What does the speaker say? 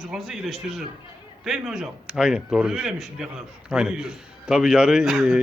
Çocuklarınızı iyileştiririm. Değil mi hocam? Aynen doğrudur. Öyle mi şimdiye kadar? Aynen. Doğru gidiyoruz. Tabii yarı.